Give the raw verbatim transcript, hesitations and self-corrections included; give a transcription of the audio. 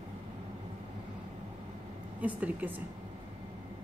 इस तरीके से।